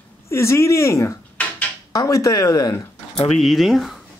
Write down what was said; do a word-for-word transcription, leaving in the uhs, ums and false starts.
Is eating! Aren't we, Theoden? Are we eating?